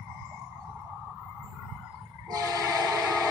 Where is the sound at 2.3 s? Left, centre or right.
Right.